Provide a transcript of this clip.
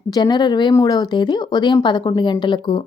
జనవరి 23వ తేదీ ఉదయం 11 గంటలకు.